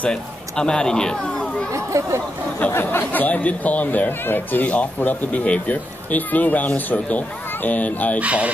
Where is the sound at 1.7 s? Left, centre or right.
Right.